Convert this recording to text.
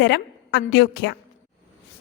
ഉത്തരം അന്ത്യോഖ്യ.